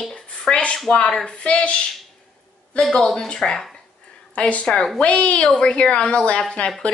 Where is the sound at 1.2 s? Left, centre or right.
Left.